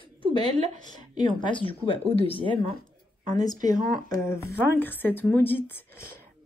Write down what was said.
Poubelle. Et on passe du coup au deuxième, hein, en espérant vaincre cette maudite.